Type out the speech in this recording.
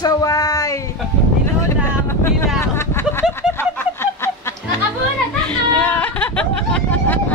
Saway. Dilaw lang, dilaw. Nakabunat ako!